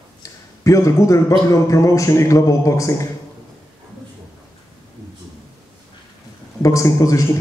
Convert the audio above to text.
Piotr Gudel, Babylon Promotion i Global Boxing. Boxing position.